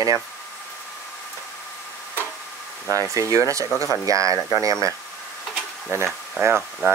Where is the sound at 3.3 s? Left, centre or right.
Right.